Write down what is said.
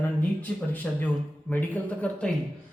नीटची परीक्षा देऊन मेडिकल तर करता येईल.